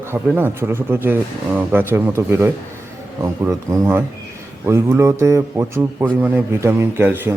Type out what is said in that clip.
খাবে না, ছোটো ছোটো যে গাছের মতো বেরোয়, অঙ্কুরোদ্গম হয়, ওইগুলোতে প্রচুর পরিমাণে ভিটামিন, ক্যালসিয়াম।